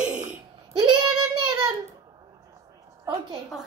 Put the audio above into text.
Или 1-1. Океј.